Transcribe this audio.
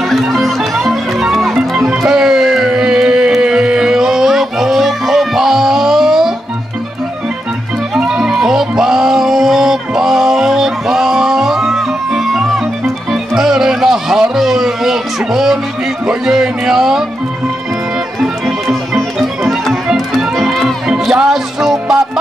Όπα, όπα, όπα. Ρε να χαρώ εγώ ξυπόλυτη οικογένεια. Γεια σου, παπά.